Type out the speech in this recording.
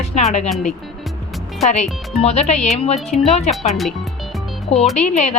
ప్రశ్న అడగండి. సరే, మొదట ఏం వచ్చిందో చెప్పండి. కోడి లేదా?